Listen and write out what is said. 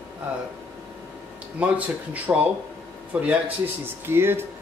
Motor control for the axis is geared.